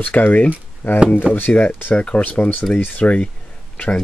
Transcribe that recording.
Go in, and obviously that corresponds to these three transistors.